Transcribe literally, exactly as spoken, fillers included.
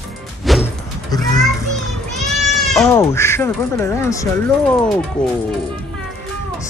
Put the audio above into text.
Oh, shit, cuánta elegancia, loco.